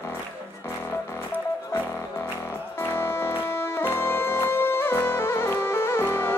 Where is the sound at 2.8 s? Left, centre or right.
Left.